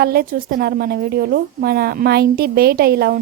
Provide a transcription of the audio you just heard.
వాళ్ళే చూస్తున్నారు మన వీడియోలు. మా ఇంటి బయట ఇలా.